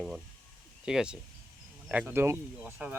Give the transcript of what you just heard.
ঠিক আছে, একদম। অসাধারণ।